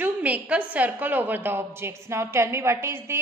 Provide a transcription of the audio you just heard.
To make a circle over the objects. Now tell me, what is this?